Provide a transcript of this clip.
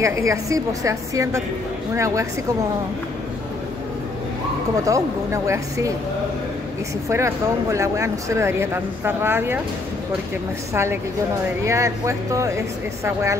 Y así, pues, o sea, siento una wea así como tongo, una wea así. Y si fuera tongo la wea, no se me daría tanta rabia, porque me sale que yo no debería haber puesto esa wea.